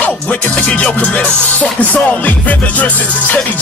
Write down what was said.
Wicked, think of your commit. Fuck it's all leap in the trenches. Steady.